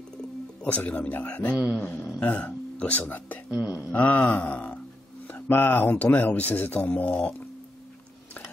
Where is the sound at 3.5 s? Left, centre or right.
Right.